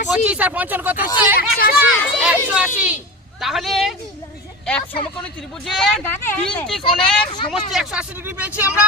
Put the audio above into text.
25 আর 55 কত হচ্ছে? 180। তাহলে এক সমকোণী ত্রিভুজের তিনটি কোণের সমষ্টি 180 ডিগ্রি পেয়েছি আমরা।